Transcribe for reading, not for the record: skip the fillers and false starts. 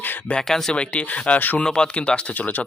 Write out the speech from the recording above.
Vacancy বা একটি শূন্যপদ কিন্তু আসতে চলেছে।